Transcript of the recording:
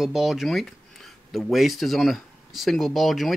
Ball joint. The waist is on a single ball joint.